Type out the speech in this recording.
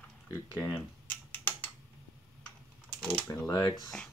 You can open legs.